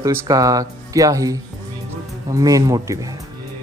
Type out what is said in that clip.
तो इसका क्या ही मेन मोटिव है?